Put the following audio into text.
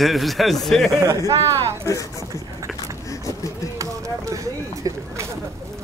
He ain't gonna never leave.